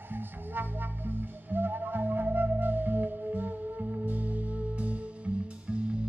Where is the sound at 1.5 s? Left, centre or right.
Right.